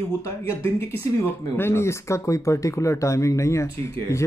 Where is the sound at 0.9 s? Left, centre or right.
Left.